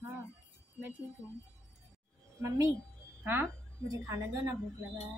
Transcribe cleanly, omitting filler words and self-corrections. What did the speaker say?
हाँ, मैं ठीक हूँ। मम्मी। हाँ? मुझे खाना दो ना, भूख लगा है।